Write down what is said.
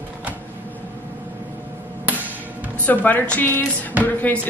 So butter cheese, Butterkäse.